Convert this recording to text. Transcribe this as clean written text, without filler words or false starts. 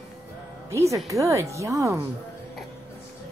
Peas are good. Yum.